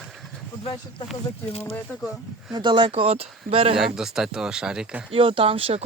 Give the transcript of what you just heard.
Под вечір тако закинули, тако недалеко від берега. Як достати того шарика? І отам ще.